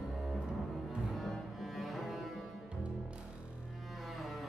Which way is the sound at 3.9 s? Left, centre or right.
Centre.